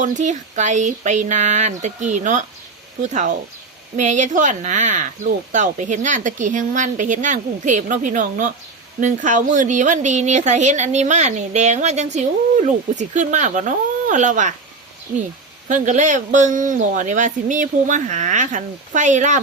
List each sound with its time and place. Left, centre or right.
0.0 s speech: right
15.7 s speech: right